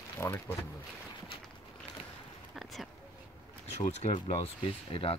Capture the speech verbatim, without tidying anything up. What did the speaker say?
অনেক পছন্দ। আচ্ছা, সবুজ colour blouse piece, এটা।